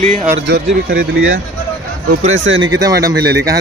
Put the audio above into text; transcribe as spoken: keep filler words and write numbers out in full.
और जर्सी भी खरीद लिए, ऊपर से निकिता मैडम भी ले ली। कहाँ?